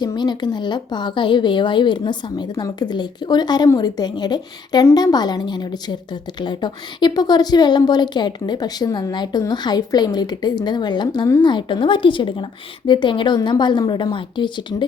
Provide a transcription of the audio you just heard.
ചെമ്മീനൊക്കെ നല്ല പാകമായി വേവായി വരുന്ന സമയത്ത് നമുക്കിതിലേക്ക് ഒരു അരമുറി തേങ്ങയുടെ രണ്ടാം പാലാണ് ഞാനിവിടെ ചേർത്ത് കൊടുത്തിട്ടുള്ളത് കേട്ടോ. ഇപ്പോൾ കുറച്ച് വെള്ളം പോലൊക്കെ ആയിട്ടുണ്ട്. പക്ഷേ നന്നായിട്ടൊന്ന് ഹൈ ഫ്ലെയിമിലിട്ടിട്ട് ഇതിന്റെ വെള്ളം നന്നായിട്ടൊന്ന് വറ്റിച്ചെടുക്കണം. ഇത് തേങ്ങയുടെ ഒന്നാം പാൽ നമ്മളിവിടെ മാറ്റി വെച്ചിട്ടുണ്ട്.